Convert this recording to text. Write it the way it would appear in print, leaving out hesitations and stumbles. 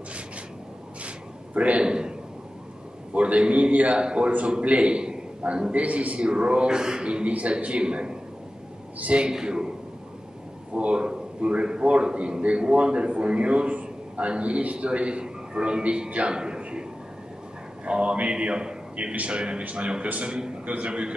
Friend, for the media also play and decisive role in this achievement. Thank you for to reporting the wonderful news and history from this championship. A média képviselőinek is nagyon köszöni a közreműködést.